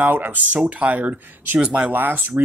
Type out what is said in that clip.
Out. I was so tired. She was my last